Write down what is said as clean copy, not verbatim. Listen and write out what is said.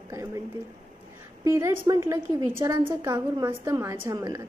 काय म्हणतील. पिरियड्स म्हटलं की विचारांचं काहूर माजतं माझ्या मनात.